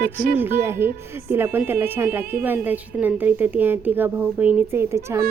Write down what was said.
त्याची मुलगी आहे, तिला पण त्याला छान राखी बांधायची. नंतर इथं तिघा भाऊ बहिणीचं इथं छान.